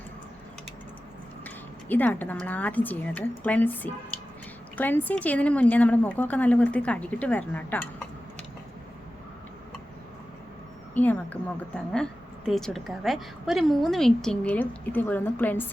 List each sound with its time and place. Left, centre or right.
1.5 s a woman's voice: centre
10.9 s a woman's voice: centre